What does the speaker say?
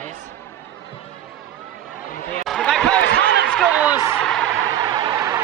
The back post, Haaland scores!